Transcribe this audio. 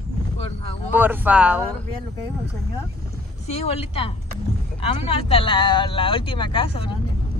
Por favor. Por favor. Bien lo que dijo el señor. Sí, abuelita. Vámonos hasta la última casa.